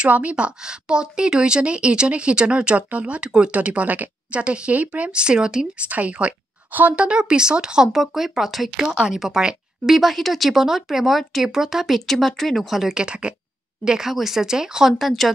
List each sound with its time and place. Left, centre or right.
0.1 s speech: right
5.8 s speech: right
7.1 s speech: centre
7.9 s speech: centre
8.8 s speech: centre
9.9 s speech: centre
12.1 s speech: centre
12.9 s speech: right
13.8 s speech: centre
14.9 s speech: centre